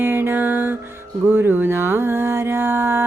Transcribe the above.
Guru Narayana.